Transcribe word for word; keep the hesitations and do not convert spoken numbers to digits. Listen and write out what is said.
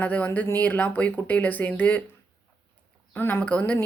அது வந்து நீர்லாம் போய் குட்டையில் சேர்ந்து நமக்கு வந்து.